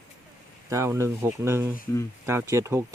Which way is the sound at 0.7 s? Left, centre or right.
Centre.